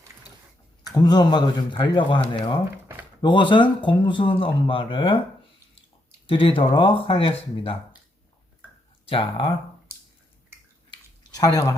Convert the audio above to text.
곰순 엄마도 좀 달려고 하네요. 요것은 곰순 엄마를 드리도록 하겠습니다. 자, 촬영을.